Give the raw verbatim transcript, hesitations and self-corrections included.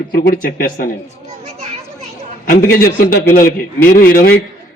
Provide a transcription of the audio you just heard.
ఇప్పుడు కూడా చెప్పేస్తాను నేను. అందుకే చెప్తుంటా పిల్లలకి, మీరు ఇరవై.